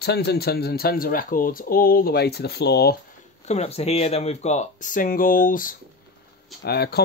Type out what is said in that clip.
Tons and tons and tons of records all the way to the floor. Coming up to here, then we've got singles,